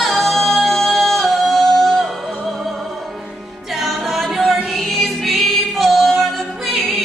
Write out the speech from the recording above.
Down on your knees before the Queen.